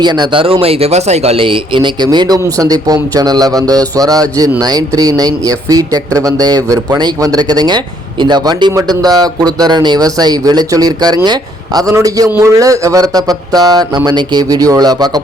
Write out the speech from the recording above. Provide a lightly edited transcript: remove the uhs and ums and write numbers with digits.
என தருமை விவசாயிகளே, இன்னைக்கு மீண்டும் சந்திப்போம் சேனலில் வந்து ஸ்வராஜ் 939 FE tractor வந்து விற்பனைக்கு வந்திருக்குதுங்க. இந்த வண்டி மட்டும்தான் கொடுத்தரன்னு விவசாயி விலை சொல்லியிருக்காருங்க. அதனுடைய முழு விவரத்தை பற்றா நம்ம இன்னைக்கு வீடியோவில் பார்க்க.